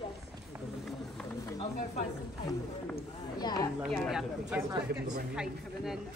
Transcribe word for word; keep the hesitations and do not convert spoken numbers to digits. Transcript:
I'll go find some paper. Yeah. Yeah, yeah. Yeah, get some paper and then.